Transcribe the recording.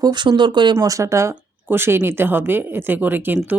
খুব সুন্দর করে মশলাটা কষিয়ে নিতে হবে, এতে করে কিন্তু।